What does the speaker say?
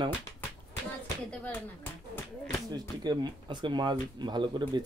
নাও। মাছ খেতে পারে না। সৃষ্টিকে আজকে মাছ ভালো করে বেছে।